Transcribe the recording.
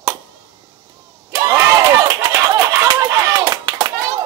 Go! Go! Go! Go!